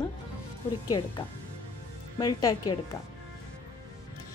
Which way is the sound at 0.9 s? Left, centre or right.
Centre.